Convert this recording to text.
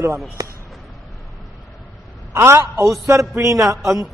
બદલવાનો છે. આ અવસર્પિણીના અંત.